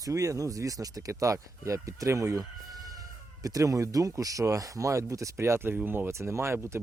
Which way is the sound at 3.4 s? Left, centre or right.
Right.